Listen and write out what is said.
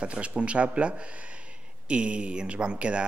Responsable i ens vam quedar.